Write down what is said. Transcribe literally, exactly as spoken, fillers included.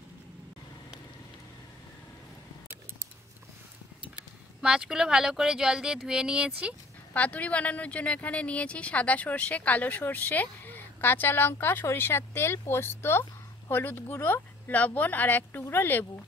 মাছগুলো ভালো করে জল দিয়ে ধুয়ে নিয়েছি। পাতুরি বানানোর জন্য এখানে নিয়েছি সাদা সর্ষে, কালো সর্ষে, কাঁচা লঙ্কা, সরিষার তেল, পোস্ত, হলুদ গুঁড়ো, লবণ আর এক টুকরো লেবু।